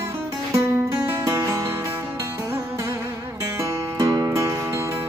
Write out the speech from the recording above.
(no speech)